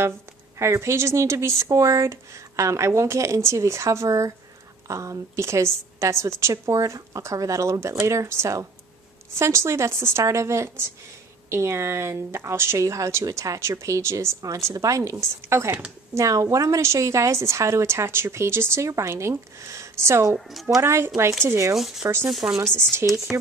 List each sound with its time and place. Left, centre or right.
0.6 s a woman's voice: right
20.3 s speech: centre
20.8 s a woman's voice: right
21.7 s speech: centre
22.0 s speech: right
22.3 s speech: centre
23.0 s a woman's voice: right